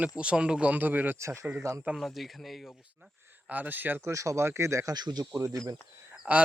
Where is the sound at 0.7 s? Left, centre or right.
Right.